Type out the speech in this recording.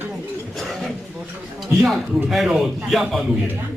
Ja, król Herod, ja panuję.